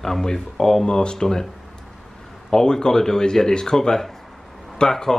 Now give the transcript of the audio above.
And we've almost done it. All we've got to do is get this cover back on.